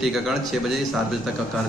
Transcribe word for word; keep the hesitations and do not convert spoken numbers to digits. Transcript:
टीकाकरण छः बजे से सात बजे तक का कार्य।